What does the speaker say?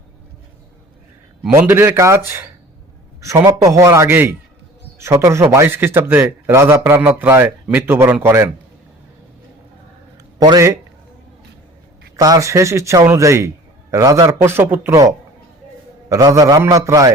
মন্দিরের কাজ সমাপ্ত হওয়ার আগেই 1722 খ্রিস্টাব্দে রাজা প্রাণনাথ রায় মৃত্যুবরণ করেন। পরে তার শেষ ইচ্ছা অনুযায়ী রাজার পোষ্যপুত্র রাজা রামনাথ রায়।